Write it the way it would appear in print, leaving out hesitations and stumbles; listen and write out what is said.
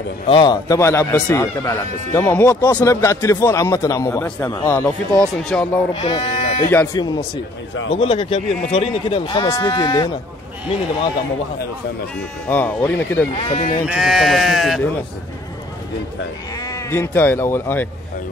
تبع العباسية. تبع العباسية. تمام. هو التواصل يبقى على التليفون عامة عم بحر. بس تمام. لو في تواصل ان شاء الله وربنا يجعل فيهم النصيب. إن شاء الله. بقول لك يا كبير، ما توريني كده الخمس نتي اللي هنا، مين اللي معاك يا عم بحر؟ الخمس نتي. ورينا كده، خلينا نشوف الخمس نتي اللي هنا. دي انتهى. دي انتاي الأول اهي. أيوة.